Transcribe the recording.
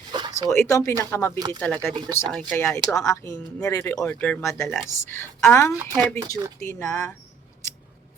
So, ito ang pinakamabili talaga dito sa akin. Kaya ito ang aking nire-reorder madalas. Ang heavy duty na.